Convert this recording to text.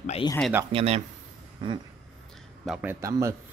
72 đọt nha anh em. Đọt này 80.